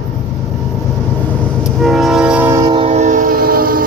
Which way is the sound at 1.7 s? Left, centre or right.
Centre.